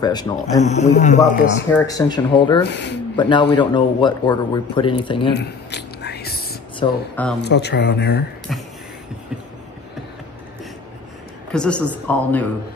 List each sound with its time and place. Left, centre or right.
0.0 s a man's voice: centre
2.6 s speech: left
3.2 s a man's voice: centre
5.3 s whispering: left
6.8 s a woman's voice: centre
7.4 s speech: left
8.5 s a woman's voice: centre
11.5 s a woman's voice: centre